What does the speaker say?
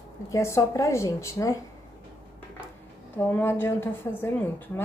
Porque é só pra gente, né? Então, não adianta eu fazer muito.